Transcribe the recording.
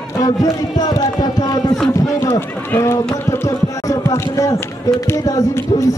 Un véritable attaquant de Soufroum, son partenaire était dans une position.